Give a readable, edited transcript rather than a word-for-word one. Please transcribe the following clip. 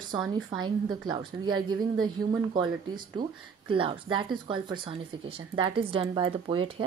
Personifying the clouds. We are giving the human qualities to clouds. That is called personification. That is done by the poet here.